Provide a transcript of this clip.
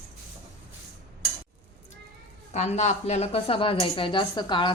कांदा आपल्याला कसा भाजायचा आहे, जास्त काळा.